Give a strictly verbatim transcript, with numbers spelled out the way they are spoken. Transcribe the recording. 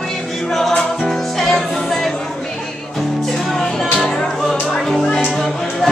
We be wrong? Sail away with me to another world.